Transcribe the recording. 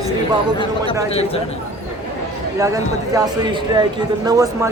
श्री बाबा गुरु मंडळाच्या इथं या गणपतीची असं हिस्ट्री आहे की इथं नवस.